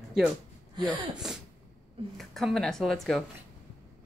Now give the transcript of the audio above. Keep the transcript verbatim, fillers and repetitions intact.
Yo, yo. Come, Vanessa, let's go.